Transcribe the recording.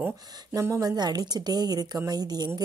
நம்ம வந்து அழிச்சிட்டே இருக்கோமா, இது எங்கே?